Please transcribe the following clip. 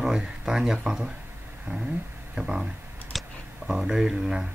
Rồi ta nhập vào thôi. Đấy, nhập vào này. Ở đây là.